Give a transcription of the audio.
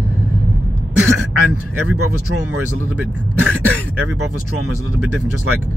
And every brother's trauma is a little bit, every brother's trauma is a little bit different. Just like